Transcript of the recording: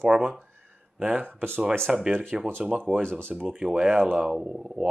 Forma, né, a pessoa vai saber que aconteceu uma coisa, você bloqueou ela ou